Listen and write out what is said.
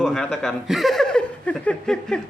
ทรหาตะกัน